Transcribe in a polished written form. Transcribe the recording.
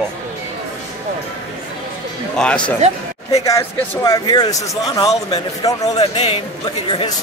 Awesome. Yep. Hey guys, guess who I have here? This is Lon Haldeman. If you don't know that name, look at your history.